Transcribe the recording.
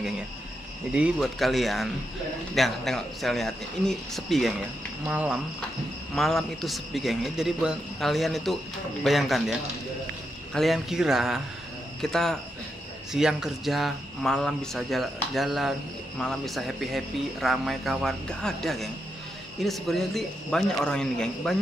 Geng ya. Jadi buat kalian, ya tengok saya lihat ya, ini sepi geng ya. Malam itu sepi geng ya. Jadi buat kalian itu bayangkan ya. Kalian kira kita siang kerja, malam bisa jalan, malam bisa happy-happy, ramai kawan. Gak ada geng. Ini sebenarnya banyak orang ini geng. Banyak.